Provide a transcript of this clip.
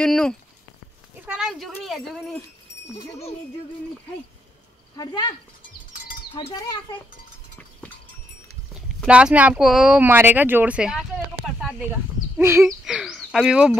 जुन्नू, इसका नाम जुगनी है, जुगनी जुगनी जुगनी। है हट जा, हट जा रे यहाँ से। लास्ट में आपको मारेगा जोर से। लास्ट में मेरे को प्रसाद देगा। अभी वो।